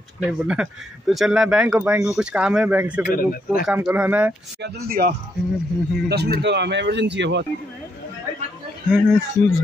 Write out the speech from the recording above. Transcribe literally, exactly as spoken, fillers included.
नहीं बोलना। तो चलना है बैंक, और बैंक में कुछ काम है, बैंक से फिर वो, वो काम करवाना है। क्या जल्दी आ, दस मिनट का काम है, इमरजेंसी है बहुत।